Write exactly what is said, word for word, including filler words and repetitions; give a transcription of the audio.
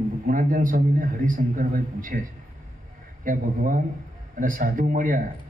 ગુણાતીતાનંદ સ્વામીને હરિશંકરભાઈ પૂછે છે કે આ ભગવાન અને સાધુ મળ્યા.